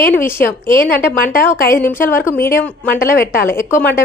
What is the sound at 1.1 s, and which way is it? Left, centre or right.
Speech, left.